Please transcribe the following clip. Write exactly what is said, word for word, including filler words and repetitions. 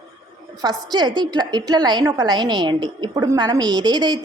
First అయితే ఇట్లా ఇట్లా లైన్ ఒక లైన్ వేయండి. ఇప్పుడు మనం ఏదేదైతే.